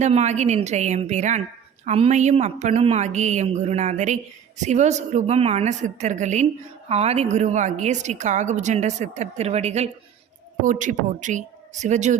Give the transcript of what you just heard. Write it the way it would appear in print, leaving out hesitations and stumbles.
அந்தமாகி நின்ற எம்பிரான் அம்மையும் அப்பனும் ஆகிய எம் குருநாதரே, சிவஸ்வரூபமான சித்தர்களின் ஆதி குருவாகிய ஸ்ரீ காகபுஜண்ட சித்தர் திருவடிகள் போற்றி போற்றி. சிவஜோதி.